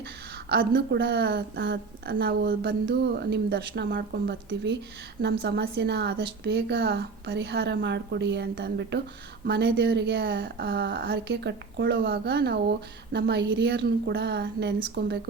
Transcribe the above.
ಅದನ್ನೂ ಕೂಡ ನಾವು ಬಂದು ನಿಮ್ಮ ದರ್ಶನ ಮಾಡ್ಕೊಂಡು ಬರ್ತೀವಿ, ನಮ್ಮ ಸಮಸ್ಯೆನ ಆದಷ್ಟು ಬೇಗ ಪರಿಹಾರ ಮಾಡಿಕೊಡಿ ಅಂತ ಅಂದ್ಬಿಟ್ಟು ಮನೆ ದೇವರಿಗೆ ಹರಕೆ ಕಟ್ಕೊಳ್ಳುವಾಗ ನಾವು ನಮ್ಮ ಹಿರಿಯರನ್ನು ಕೂಡ ನೆನೆಸ್ಕೊಬೇಕು.